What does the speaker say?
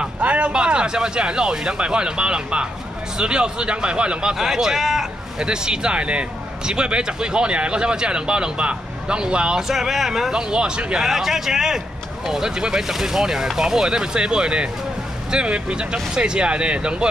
来肉这啥物食？肉鱼200块2包200，16只200块2包大尾。哎，这四仔呢，一尾买10几块尔，我啥物食2包200，拢有啊哦。拢有我收起来。来加钱。哦，这一尾买10几块尔，大尾这是细尾呢，这个皮足细起来呢，两尾。